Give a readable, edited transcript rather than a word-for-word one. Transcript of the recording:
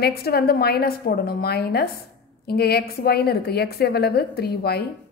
Next வந்து minus போடணும். Minus இங்கே எக்ஸ் ஒய்னு இருக்குது. எக்ஸ் எவ்வளவு? 3y.